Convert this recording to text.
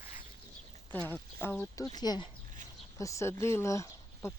Так, а отут я посадила.